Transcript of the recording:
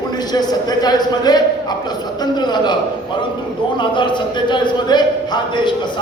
1947 मध्ये आपलं स्वतंत्र झालं, परंतु 2047 मध्ये हा देश कसा?